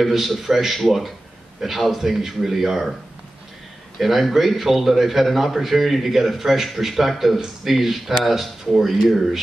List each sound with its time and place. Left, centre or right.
0.0 s a man's voice: centre
4.0 s a man's voice: centre